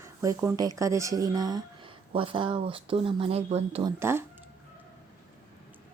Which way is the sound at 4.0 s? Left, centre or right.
Centre.